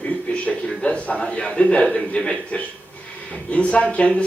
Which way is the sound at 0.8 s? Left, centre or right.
Centre.